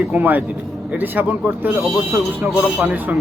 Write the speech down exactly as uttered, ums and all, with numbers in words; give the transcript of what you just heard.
কমায় দিবে। এটি সেবন করতে হলে অবশ্যই উষ্ণ গরম পানির সঙ্গে।